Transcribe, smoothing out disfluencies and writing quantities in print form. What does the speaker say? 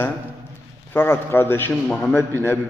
Fakat kardeşim Muhammed bin Ebi